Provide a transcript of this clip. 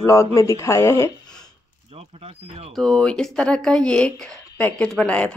Vlog में दिखाया है। तो इस तरह का ये एक पैकेट बनाया था।